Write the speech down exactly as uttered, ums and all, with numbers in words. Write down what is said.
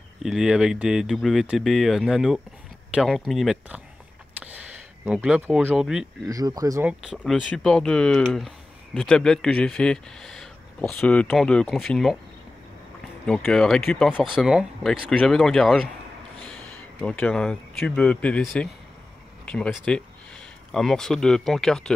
Il est avec des W T B nano quarante millimètres. Donc là pour aujourd'hui, je présente le support de, de tablette que j'ai fait pour ce temps de confinement. Donc euh, récup hein, forcément, avec ce que j'avais dans le garage. Donc un tube P V C qui me restait, un morceau de pancarte.